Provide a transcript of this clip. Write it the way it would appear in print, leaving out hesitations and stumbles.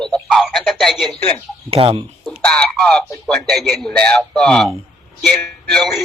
ก็เป่าท่านก็ใจเย็นขึ้น ครับ คุณตาก็เป็นคนใจเย็นอยู่แล้ว ก็ เย็นลง